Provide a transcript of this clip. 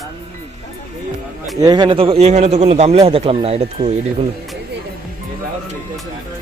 এখানে তো কোনো দাম লেখা দেখলাম না। এটা তো এটির কোনো।